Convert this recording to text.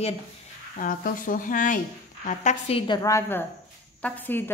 Câu số 2, taxi driver. Taxi.